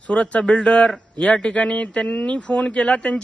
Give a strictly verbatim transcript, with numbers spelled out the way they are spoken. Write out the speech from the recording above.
सुरतचा builder या ठिकाणी त्यांनी फोन केला. त्यांची.